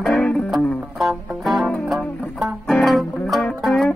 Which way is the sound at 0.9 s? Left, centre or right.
Centre.